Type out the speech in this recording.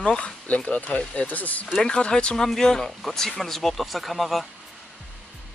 Noch? Lenkradheizung, das ist Lenkradheizung haben wir. Genau. Gott, sieht man das überhaupt auf der Kamera?